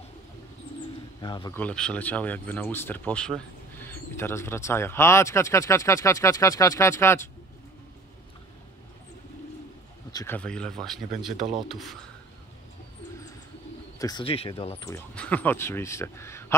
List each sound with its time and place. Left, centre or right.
1.2 s speech: centre
1.6 s speech: centre
10.1 s speech: centre
13.9 s speech: centre
14.9 s speech: centre